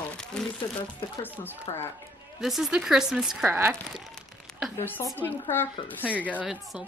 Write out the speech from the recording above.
And you said that's the Christmas crack. This is the Christmas crack. They're saltine crackers. There you go. It's saltine.